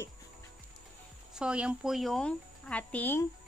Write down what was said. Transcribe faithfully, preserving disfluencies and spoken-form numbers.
So, yan po yung ating